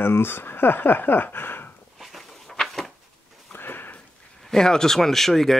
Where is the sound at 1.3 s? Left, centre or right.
Left.